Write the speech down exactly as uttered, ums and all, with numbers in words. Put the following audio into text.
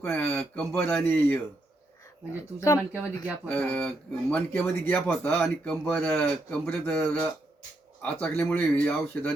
क- कंबर आणि हे, म्हणजे तुझ्या मणक्यामध्ये गॅप होता. अ, मणक्यामध्ये गॅप होता आणि कंबर कंबरेत आचाकल्यामुळे हे औषधाने.